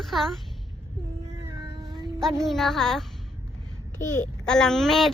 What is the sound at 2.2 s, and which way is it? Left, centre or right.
Speech, centre.